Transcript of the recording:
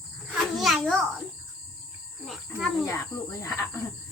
คำใหญ่โลด แม่ คำ อยากลูกก็อยาก